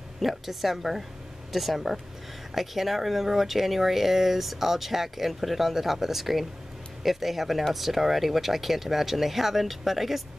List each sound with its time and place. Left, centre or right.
0.2 s speech: centre